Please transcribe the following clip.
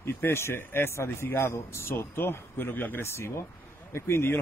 Il pesce è stratificato sotto, quello più aggressivo, e quindi io lo